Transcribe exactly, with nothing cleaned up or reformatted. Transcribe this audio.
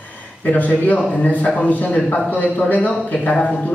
Pero se vio en esa comisión del Pacto de Toledo que cara a futuro.